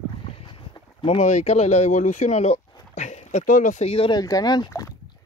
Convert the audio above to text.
Vamos a dedicarle la devolución a todos los seguidores del canal.